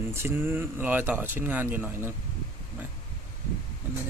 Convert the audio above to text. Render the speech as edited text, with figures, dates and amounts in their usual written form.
ชิ้นรอยต่อชิ้นงานอยู่หน่อยนึง ไหม ไม่